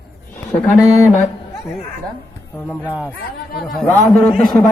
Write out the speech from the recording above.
সেখানে রাজের উদ্দেশ্যে।